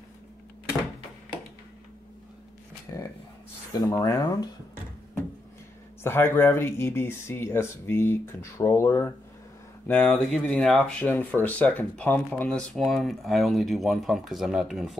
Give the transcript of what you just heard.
Okay, spin them around. It's the high gravity EBCSV controller. Now they give you the option for a second pump on this one. I only do one pump because I'm not doing full.